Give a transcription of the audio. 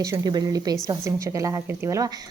ಶುಂಠಿ ಬೆಳ್ಳುಳ್ಳಿ ಪೇಸ್ಟು, ಹಸಿಮೆಣ್ಸಿನ್ಕಾಯಿ ಹಾಕಿರ್ತೀವಲ್ವ.